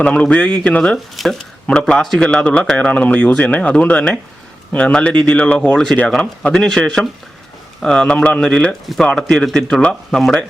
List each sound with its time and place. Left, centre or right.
0.0 s a man's voice: centre
1.1 s speech: centre
1.6 s a man's voice: centre